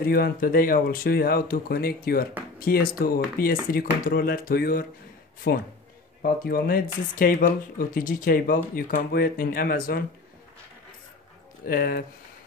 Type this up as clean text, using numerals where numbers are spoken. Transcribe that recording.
Everyone, today I will show you how to connect your PS2 or PS3 controller to your phone. But you will need this cable, OTG cable. You can buy it in Amazon.